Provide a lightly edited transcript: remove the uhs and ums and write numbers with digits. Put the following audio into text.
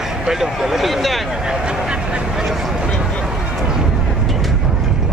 Well done, well done.